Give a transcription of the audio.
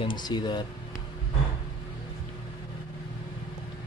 Can see that.